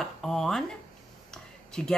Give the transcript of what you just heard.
On to get